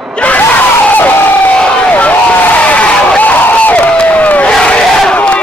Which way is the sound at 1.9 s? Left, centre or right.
Left.